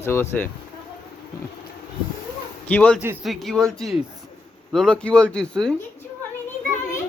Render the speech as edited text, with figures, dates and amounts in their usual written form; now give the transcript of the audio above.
বসে বসে। কি বলছিস তুই? কি বলছিস লোলো? কি বলছিস তুই? কিচ্ছু বলিনি তো আমি।